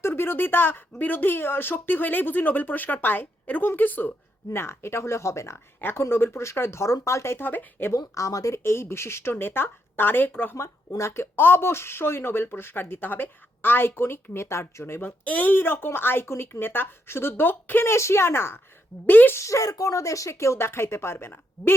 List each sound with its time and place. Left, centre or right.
0.1 s speech: left
4.5 s speech: left
7.3 s speech: left
7.9 s speech: left
8.5 s speech: left
10.5 s speech: left
15.2 s speech: left
19.0 s speech: left
19.4 s speech: left